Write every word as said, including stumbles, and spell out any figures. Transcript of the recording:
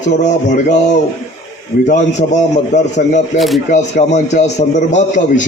पाचोरा भडगाव विधानसभा मतदारसंघातल्या विकास कामांच्या संदर्भातला विषय.